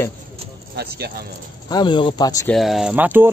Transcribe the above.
Pachka hamma. Hamma yo'g'i pachka. Motor.